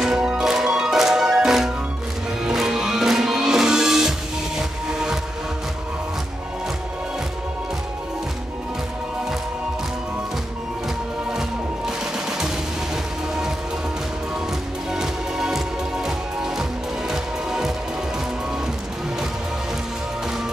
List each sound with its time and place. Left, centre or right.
0.0 s music: centre
11.3 s music: centre
14.9 s music: centre